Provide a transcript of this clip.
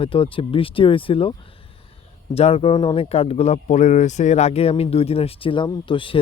হয়তো হচ্ছে বৃষ্টি হয়েছিল, যার কারণে অনেক কাঠগোলা পড়ে রয়েছে। এর আগে আমি 2 দিন এসেছিলাম, তো।